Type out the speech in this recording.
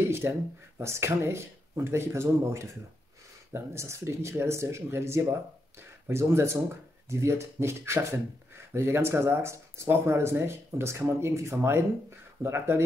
Ich denn, was kann ich und welche Personen brauche ich dafür? Dann ist das für dich nicht realistisch und realisierbar, weil diese Umsetzung, die wird nicht stattfinden. Weil du dir ganz klar sagst, das braucht man alles nicht und das kann man irgendwie vermeiden und ad acta.